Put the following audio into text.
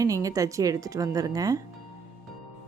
நீங்கள் தச்சு எடுத்துகிட்டு வந்துடுங்க.